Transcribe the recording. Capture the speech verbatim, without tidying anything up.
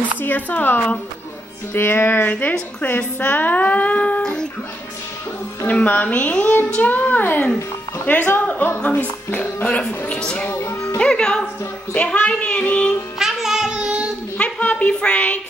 See us all. There, there's Clissa. And Mommy and John. There's all, oh, Mommy's out of focus here. Here we go. Say hi, Nanny. Hi, Nanny. Hi, Poppy Frank.